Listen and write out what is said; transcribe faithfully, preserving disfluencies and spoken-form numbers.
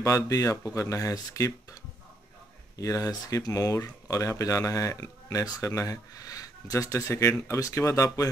बाद भी आपको करना है स्किप, ये रहा स्किप मोर, और यहाँ पे जाना है, नेक्स्ट करना है, just a second. अब इसके बाद आपको।